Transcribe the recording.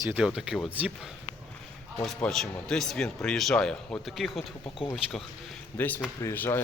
Йде отакий от зіп. Ось бачимо, десь він приїжджає в таких от упаковочках, десь він приїжджає.